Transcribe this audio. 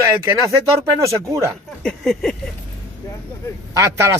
El que nace torpe no se cura. Hasta la